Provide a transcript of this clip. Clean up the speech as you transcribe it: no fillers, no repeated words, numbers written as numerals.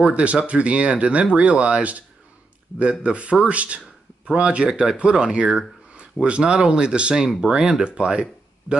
This up through the end, and then realized that the first project I put on here was not only the same brand of pipe,